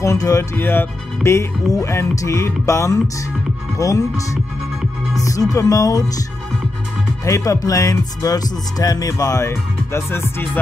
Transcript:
Hört ihr BUNT, Band, Punkt, Supermode, Paper Planes versus Tell Me Why. Das ist dieser